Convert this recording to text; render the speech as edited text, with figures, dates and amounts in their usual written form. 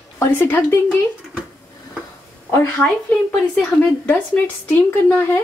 और इसे ढक देंगे और हाई फ्लेम पर इसे हमें 10 मिनट स्टीम करना है।